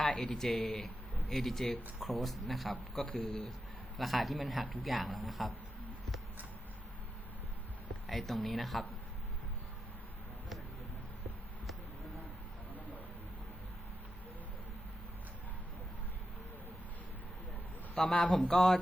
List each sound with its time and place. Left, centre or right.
0.0 s speech: centre
3.2 s speech: left
3.9 s speech: centre
8.0 s speech: centre
18.1 s speech: left
18.4 s speech: centre